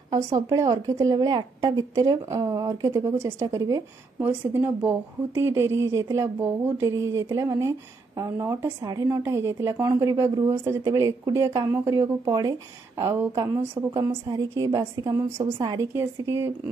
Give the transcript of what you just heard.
ଆଉ ସବୁବେଳେ ଅର୍ଘ୍ୟ ଦେଲାବେଳେ 8ଟା ଭିତରେ ଅର୍ଘ୍ୟ ଦେବାକୁ ଚେଷ୍ଟା କରିବେ। ମୋର ସେଦିନ ବହୁତ ହି ଡେରି ହେଇଯାଇଥିଲା, ବହୁତ ଡେରି ହେଇଯାଇଥିଲା, ମାନେ 9ଟା 9:30 ହେଇଯାଇଥିଲା। କ'ଣ କରିବା, ଗୃହସ୍ଥ ଯେତେବେଳେ ଏକୁଟିଆ କାମ କରିବାକୁ ପଡ଼େ, ଆଉ ସବୁ କାମ ସାରିକି, ବାସି କାମ ସବୁ ସାରିକି ଆସିକି।